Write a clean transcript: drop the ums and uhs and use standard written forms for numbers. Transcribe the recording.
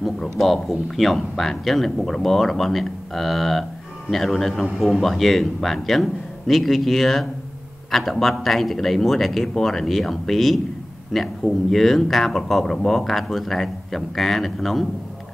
មុខរបរភូមិខ្ញុំបាទអញ្ចឹងមុខរបររបស់អ្នករស់នៅក្នុងភូមិរបស់យើងបាទអញ្ចឹងនេះគឺជាអត្ថបទតែងសេចក្តីមួយដែលគេពណ៌នាអំពីអ្នកភូមិយើងការប្រកបរបរការធ្វើស្រែចម្ការនៅក្នុង។